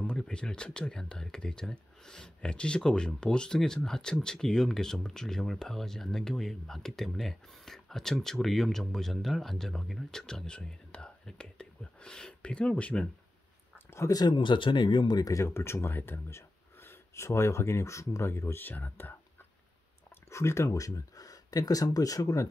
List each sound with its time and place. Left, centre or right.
0.0 s speech: centre
13.9 s speech: left
14.2 s speech: left
15.3 s speech: left
20.2 s speech: left